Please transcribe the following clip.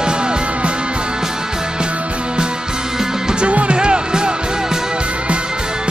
What you want to hear?